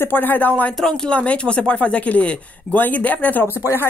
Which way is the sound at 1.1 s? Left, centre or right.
Left.